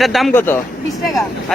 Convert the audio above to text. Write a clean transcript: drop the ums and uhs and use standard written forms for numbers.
এটার দাম কত? 20 টাকা।